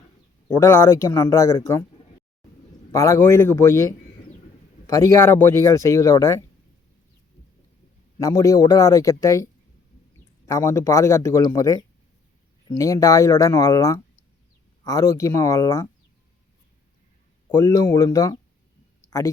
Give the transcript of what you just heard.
உடல் ஆரோக்கியம் நன்றாக இருக்கும். பல கோயிலுக்கு போய் பரிகார பூஜைகள் செய்வதோடு நம்முடைய உடல் ஆரோக்கியத்தை நாம் பாதுகாத்து கொள்ளும்போது நீண்ட ஆயுளுடன் வாழலாம், ஆரோக்கியமாக வாழலாம். கொள்ளும் உளுந்தும்.